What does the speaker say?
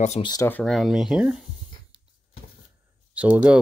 Got some stuff around me here. So we'll go